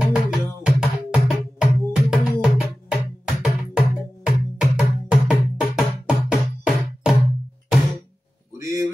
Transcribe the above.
Good evening.